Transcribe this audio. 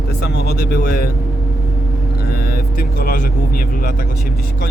Te samochody były w tym kolorze głównie w latach 80, koniec.